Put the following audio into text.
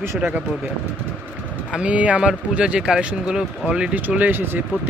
টাকা পড়বে। আমি আমার পূজার যে কালেকশনগুলো অলরেডি চলে এসেছে, প্রত্যেক।